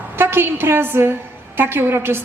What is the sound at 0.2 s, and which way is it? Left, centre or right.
A woman's voice, right.